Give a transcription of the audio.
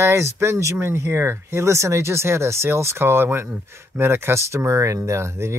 Guys, Benjamin here. Hey, listen, I just had a sales call. I went and met a customer and they